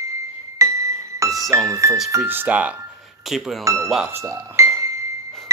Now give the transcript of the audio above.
This is only the first freestyle. Keep it on the wild style.